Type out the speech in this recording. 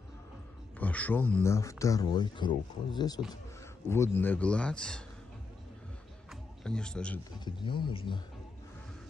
Пошел на второй круг. Вот здесь вот водная гладь. Конечно же, это днем нужно.